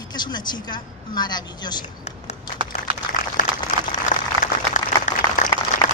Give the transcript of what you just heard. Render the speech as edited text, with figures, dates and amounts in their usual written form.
Es que es una chica maravillosa.